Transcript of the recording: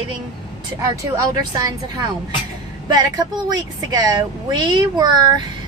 Leaving our two older sons at home. But a couple of weeks ago, we were